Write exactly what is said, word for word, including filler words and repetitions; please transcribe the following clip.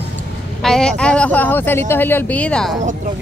A, a, a Joselito se le olvida.